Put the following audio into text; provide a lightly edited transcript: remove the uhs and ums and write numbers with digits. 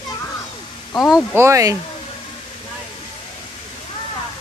Oh boy.